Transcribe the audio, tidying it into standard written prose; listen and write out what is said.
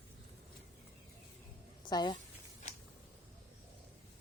ใส่อะ